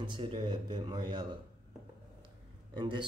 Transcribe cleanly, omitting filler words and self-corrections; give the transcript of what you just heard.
Consider it a bit more yellow. And this